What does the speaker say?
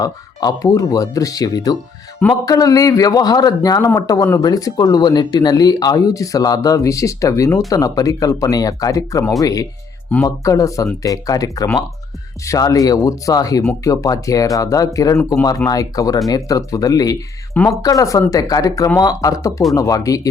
ಅಪೂರ್ವ ದೃಶ್ಯವಿದು. ಮಕ್ಕಳಲ್ಲಿ ವ್ಯವಹಾರ ಜ್ಞಾನಮಟ್ಟವನ್ನು ಬೆಳೆಸಿಕೊಳ್ಳುವ ನಿಟ್ಟಿನಲ್ಲಿ ಆಯೋಜಿಸಲಾದ ವಿಶಿಷ್ಟ ವಿನೂತನ ಪರಿಕಲ್ಪನೆಯ ಕಾರ್ಯಕ್ರಮವೇ ಮಕ್ಕಳ ಸಂತೆ ಕಾರ್ಯಕ್ರಮ. ಶಾಲೆಯ ಉತ್ಸಾಹಿ ಮುಖ್ಯೋಪಾಧ್ಯಾಯರಾದ ಕಿರಣ್ ಕುಮಾರ್ ನಾಯ್ಕ್ ಅವರ ನೇತೃತ್ವದಲ್ಲಿ ಮಕ್ಕಳ ಸಂತೆ ಕಾರ್ಯಕ್ರಮ ಅರ್ಥಪೂರ್ಣವಾಗಿ.